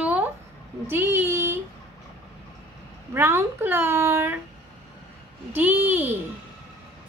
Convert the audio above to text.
D. Brown color. D.